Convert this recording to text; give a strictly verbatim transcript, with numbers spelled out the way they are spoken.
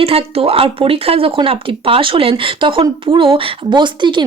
থাকতো। আর পরীক্ষা যখন আপনি পাশ হলেন, তখন পুরো বস্তি।